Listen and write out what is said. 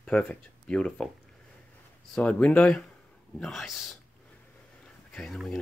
Perfect, beautiful. Side window, nice. Okay, and then we're going